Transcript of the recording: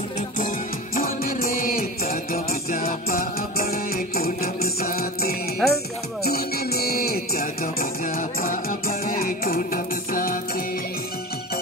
ᱡᱩᱣᱟᱹᱱ ᱨᱮ ᱪᱟᱫᱚᱢ ᱡᱟᱯᱟᱜ ᱵᱟᱲᱟᱭ ᱠᱩᱰᱟᱹᱢ ᱥᱟᱛᱷᱤ᱾ ᱡᱩᱣᱟᱹᱱ ᱨᱮ ᱪᱟᱫᱚᱢ ᱡᱟᱯᱟᱜ ᱵᱟᱲᱟᱭ ᱠᱩᱰᱟᱹᱢ ᱥᱟᱛᱷᱤ᱾